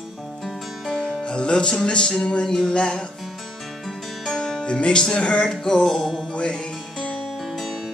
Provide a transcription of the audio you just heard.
I love to listen when you laugh. It makes the hurt go away.